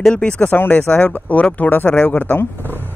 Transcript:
Idol पे इसका sound ऐसा है। और अब थोड़ा सा रेव करता हूँ।